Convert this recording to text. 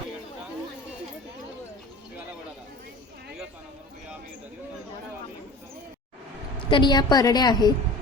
तर या परड्या आहेत.